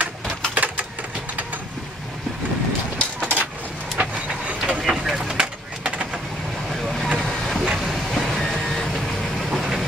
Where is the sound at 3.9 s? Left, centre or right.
Right.